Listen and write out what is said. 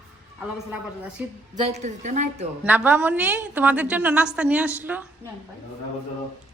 আল্লাহ বাসালা আবার শীত যাইতে যেতে নাই তো। নাবামণি তোমাদের জন্য নাস্তা নিয়ে আসলো। নেন ভাই।